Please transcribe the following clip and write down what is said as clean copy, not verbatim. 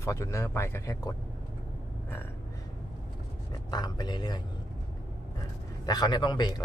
Fortuner ไปก็แค่กด เนี่ยตามไปเรื่อยๆอย่างนี้ แต่เขาเนี่ยต้องเบรก